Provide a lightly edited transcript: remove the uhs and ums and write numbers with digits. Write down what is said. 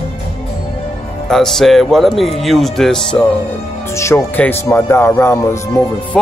I said, well, let me use this to showcase my dioramas moving forward.